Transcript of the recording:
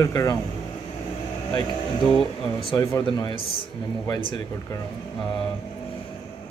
कर रहा हूँ, लाइक दो, sorry for the noise, मैं मोबाइल से रिकॉर्ड कर रहा हूँ।